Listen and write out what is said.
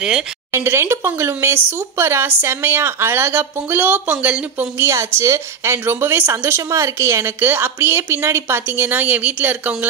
And ரெண்டு பொங்கலுமே சூப்பராக செமையாக அழகாக பொங்கலோ பொங்கல்னு பொங்கியாச்சு. அண்ட் ரொம்பவே சந்தோஷமாக இருக்குது எனக்கு. அப்படியே பின்னாடி பார்த்தீங்கன்னா என் வீட்டில் இருக்கவங்களாம்.